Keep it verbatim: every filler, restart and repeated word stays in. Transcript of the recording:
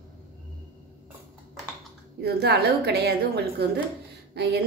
இது வந்து அளவு கிடையாது. உங்களுக்கு வந்து எந்த